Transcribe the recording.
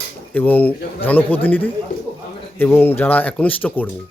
এবং জনপ্রতিনিধি এবং যারা একনিষ্ঠ কর্মী।